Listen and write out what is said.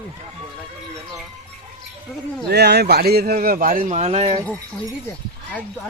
রে আমি বাড়ি যেতে হবে, বাড়ির মা নাই। হয়ে গেছে।